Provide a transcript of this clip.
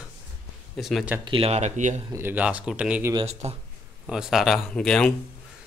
इसमें चक्की लगा रखी है, ये घास कूटने की व्यवस्था और सारा गेहूँ।